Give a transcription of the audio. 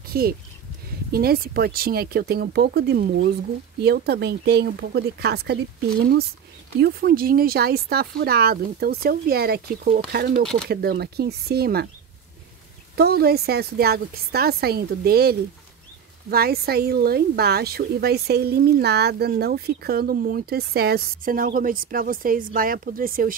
Aqui. E nesse potinho aqui eu tenho um pouco de musgo e eu também tenho um pouco de casca de pinus e o fundinho já está furado. Então, se eu vier aqui colocar o meu kokedama aqui em cima, todo o excesso de água que está saindo dele vai sair lá embaixo e vai ser eliminada, não ficando muito excesso. Senão, como eu disse para vocês, vai apodrecer o